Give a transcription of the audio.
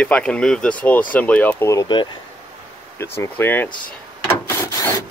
If I can move this whole assembly up a little bit, get some clearance.